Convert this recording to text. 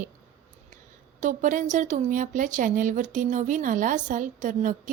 तोपर्यंत जर तुम्ही आपल्या चॅनेलवरती नवीन आला असाल तर नक्की.